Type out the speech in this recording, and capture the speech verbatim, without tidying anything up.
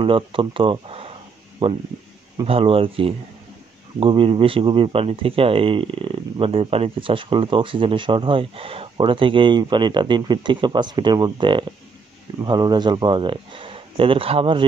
অত্যন্ত মানে ভালো আর কি। গভীর, বেশি গভীর পানি থেকে এই মানে পানিতে চাষ করলে তো অক্সিজেনের শর্ট হয়, ওটা থেকে এই পানিটা তিন ফিট থেকে পাঁচ ফিটের মধ্যে ভালো রেজাল্ট পাওয়া যায়। তো এদের খাবার।